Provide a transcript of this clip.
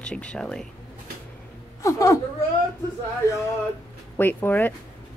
Watching Shelly. On the road to Zion. Wait for it.